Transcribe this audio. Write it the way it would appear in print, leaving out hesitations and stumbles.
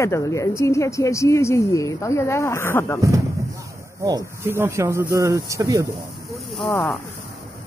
点了，今天天气有些阴，到现在还黑的了。哦，就跟平时都7点多。啊。